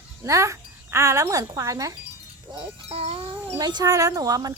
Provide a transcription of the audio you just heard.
นะ แล้วเหมือนควายไหม ไม่ใช่ ไม่ใช่แล้วหนูว่ามัน